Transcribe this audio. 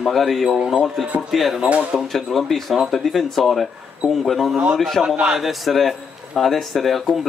Magari una volta il portiere, una volta un centrocampista, una volta il difensore, comunque non riusciamo mai ad essere al completo.